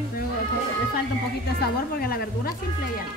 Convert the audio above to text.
Pero le falta un poquito de sabor porque la verdura simple ya.